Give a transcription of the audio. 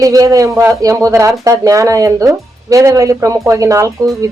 ವೇದ ಎಂಬುದರ ಅರ್ಥ ಜ್ಞಾನ ಎಂದು. ವೇದಗಳಲ್ಲಿ ಪ್ರಮುಖವಾಗಿ ನಾಲ್ಕು.